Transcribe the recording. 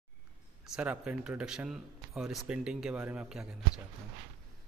Sir, आपका introduction और इस पेंटिंग के बारे में आप क्या कहना चाहते हैं?